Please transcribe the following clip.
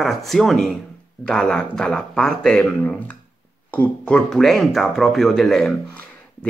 Separazioni dalla parte corpulenta proprio delle